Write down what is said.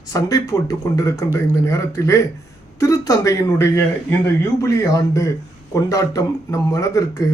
சண்டை போட்டு கொண்டிருக்கின்ற இந்த நேரத்திலே திருத்தந்தையினுடைய இந்த யூபிலி ஆண்டு கொண்டாட்டம் நம் மனதிற்கு